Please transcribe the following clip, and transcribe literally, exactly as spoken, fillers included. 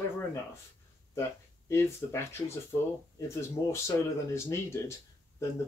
Clever enough that if the batteries are full, if there's more solar than is needed, then the